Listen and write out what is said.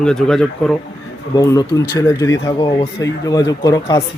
যোগাযোগ করো এবং নতুন ছেলে যদি থাকো অবশ্যই যোগাযোগ করো, কাজ।